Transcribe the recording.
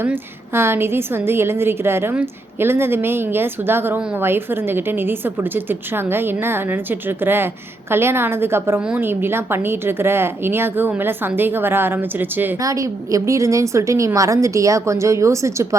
நிதிஷ் வந்து எழுந்திருக்கிறாரு. எழுந்ததுமே இங்கே சுதாகரும் உங்கள் ஒய்ஃப் இருந்துக்கிட்டு நிதிஷை பிடிச்சி திட்டுறாங்க. என்ன நினச்சிட்டு இருக்கிற, கல்யாணம் ஆனதுக்கு அப்புறமும் நீ இப்படிலாம் பண்ணிகிட்டு இருக்கிற, இனியாவுக்கு உன் மேலே சந்தேகம் வர ஆரம்பிச்சிருச்சு, முன்னாடி எப்படி இருந்தேன்னு சொல்லிட்டு நீ மறந்துட்டியா, கொஞ்சம் யோசிச்சு.